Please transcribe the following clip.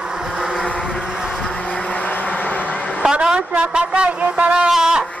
その後ろ酒井龍太郎は。